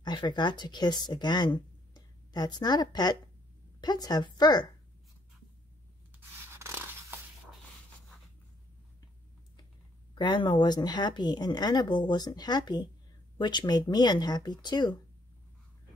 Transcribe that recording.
I forgot to kiss again. That's not a pet. Pets have fur. Grandma wasn't happy and Annabelle wasn't happy, which made me unhappy too.